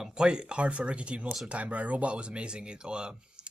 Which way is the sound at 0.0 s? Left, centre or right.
Right.